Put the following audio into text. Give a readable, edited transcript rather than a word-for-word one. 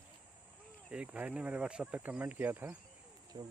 एक भाई ने मेरे व्हाट्सएप पे कमेंट किया था।